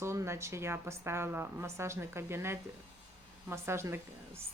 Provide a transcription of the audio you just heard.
Сон, наче я поставила масажний кабінет, масажний.